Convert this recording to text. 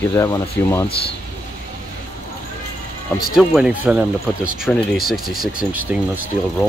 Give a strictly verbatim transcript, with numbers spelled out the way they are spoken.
Give that one a few months. I'm still waiting for them to put this Trinity sixty-six inch stainless steel roll.